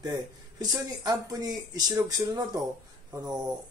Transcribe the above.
で、普通にアンプに出力するのと、